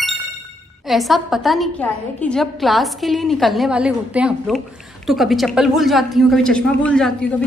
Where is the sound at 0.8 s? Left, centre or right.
Centre.